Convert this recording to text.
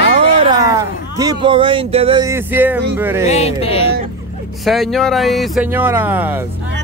Ahora, tipo 20 de diciembre. 20. Señoras y señoras.